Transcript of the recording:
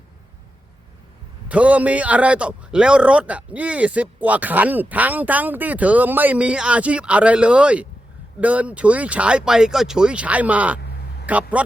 เธอมีอะไรต่อแล้วรถอ่ะ20กว่าคันทั้งที่เธอไม่มีอาชีพอะไรเลย เดินฉุยฉายไปก็ฉุยฉายมา ขับรถ